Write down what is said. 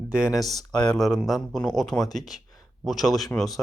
DNS ayarlarından bunu otomatik, bu çalışmıyorsa.